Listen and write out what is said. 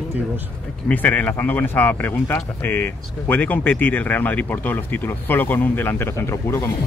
Mister, enlazando con esa pregunta, ¿puede competir el Real Madrid por todos los títulos solo con un delantero centro puro como